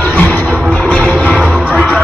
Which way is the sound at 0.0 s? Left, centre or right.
Left.